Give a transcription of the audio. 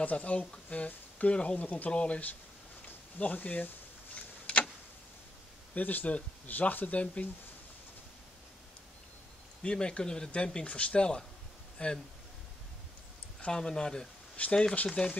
Dat dat ook keurig onder controle is. Nog een keer. Dit is de zachte demping. Hiermee kunnen we de demping verstellen en gaan we naar de stevigste demping.